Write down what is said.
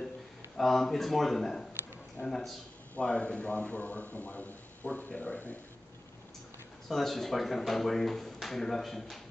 It's more than that, and that's why I've been drawn to her work and why we work together, I think. So that's just by kind of by way of introduction.